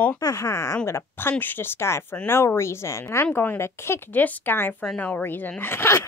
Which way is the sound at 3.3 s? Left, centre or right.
Left.